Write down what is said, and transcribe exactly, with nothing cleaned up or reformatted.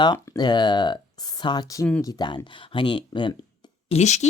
E, sakin giden, hani e, ilişki.